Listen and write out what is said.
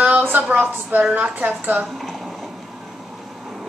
No, Sephiroth is better, not Kefka.